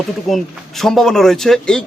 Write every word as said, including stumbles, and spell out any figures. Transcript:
কতটুকুন সম্ভাবনা রয়েছে এই।